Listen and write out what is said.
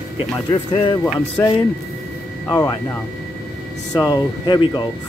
Get my drift here, what I'm saying. All right, now, so here we go.